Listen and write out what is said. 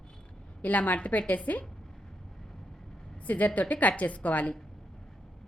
ఇలా మడత పెట్టేసి సిజర్ తోటి కట్ చేసుకోవాలి.